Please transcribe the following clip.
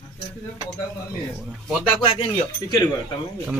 ପଦାକୁ ଆଗେ ନିଅ। ଟିକେ ରୁହ ତମେ।